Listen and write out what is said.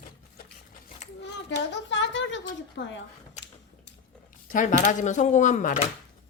저도 싸드리고 싶어요. 잘 말아지면 성공한 말해.